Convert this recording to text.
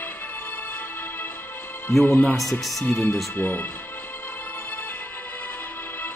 You will not succeed in this world.